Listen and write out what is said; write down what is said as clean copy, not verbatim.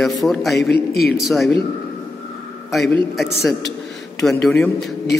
Therefore I will yield. So I will accept. To Antonio, give.